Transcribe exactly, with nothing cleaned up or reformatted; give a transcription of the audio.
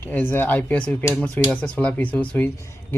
এই যে IPS UPS mode switch আছে, solar পিছু সুইচ।